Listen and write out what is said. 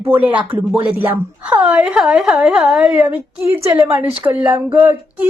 বলে রাখলুম, বলে দিলাম। হায় হায় হায় হায়, আমি কি ছেলে মানুষ করলাম গো, কি।